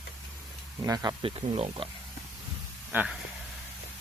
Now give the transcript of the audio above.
นะครับ ปิดเครื่องลงก่อน อ่ะ